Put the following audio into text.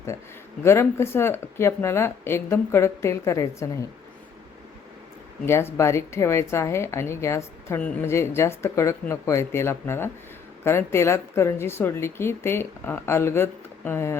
गरम कसं की आपल्याला एकदम कडक तेल करायचं नाही, गॅस बारीक ठेवायचा आहे आणि गॅस थंड म्हणजे जास्त कडक नको आहे तेल आपणाला, कारण तेलात करंजी सोडली की ते अलगद.